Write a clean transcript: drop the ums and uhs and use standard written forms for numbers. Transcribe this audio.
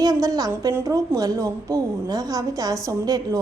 ลี่ยมด้านหลังเป็นรูปเหมือนหลวงปู่นะคะพี่จ๋าสมเด็จหลวง